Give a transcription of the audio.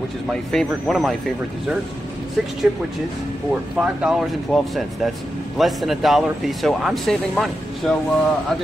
Which is my favorite, one of my favorite desserts. 6 Chipwiches for $5.12. That's less than $1 a piece, so I'm saving money. So I